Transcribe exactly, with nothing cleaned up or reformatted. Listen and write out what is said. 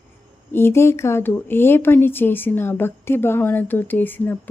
ఇదే కాదు, ఏ పని చేసినా భక్తి భావనతో చేసినప్పుడు.